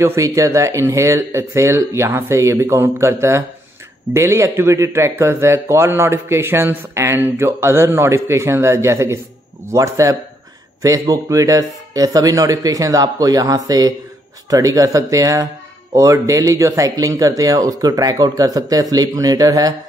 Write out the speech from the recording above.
जो फीचर्स है inhale exhale, यहाँ से ये भी काउंट करता है। Daily activity trackers है, call notifications and जो अदर नोटिफिकेशंस है जैसे कि व्हाट्सएप, फेसबुक, ट्विटर, ये सभी नोटिफिकेशंस आपको यहाँ से स्टडी कर सकते हैं। और डेली जो साइकिलिंग करते हैं उसको ट्रैक आउट कर सकते हैं। स्लीप मॉनिटर है।